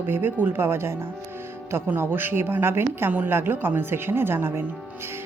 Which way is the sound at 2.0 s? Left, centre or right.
Right.